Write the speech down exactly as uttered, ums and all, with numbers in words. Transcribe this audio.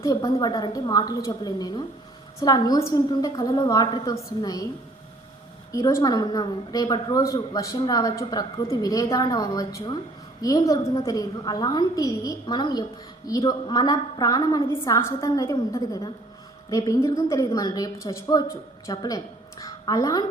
ఇబ్బంది పడ్డారంటే మాటలు చెప్పలేను నేను. అసలు ఆ న్యూస్ వింటుంటే కళ్ళలో వాటర్ అయితే వస్తున్నాయి. ఈరోజు మనం ఉన్నాము, రేపటి రోజు వర్షం రావచ్చు, ప్రకృతి విలేదాండం అవ్వచ్చు, ఏం జరుగుతుందో తెలియదు. అలాంటిది మనం ఈరో మన ప్రాణం అనేది శాశ్వతంగా అయితే ఉండదు కదా. రేపు ఏం జరుగుతుందో తెలియదు, మనం రేపు చచ్చిపోవచ్చు, చెప్పలేం. అలాంటి.